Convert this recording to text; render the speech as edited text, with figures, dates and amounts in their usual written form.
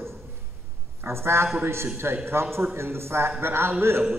Our faculty should take comfort in the fact that I live with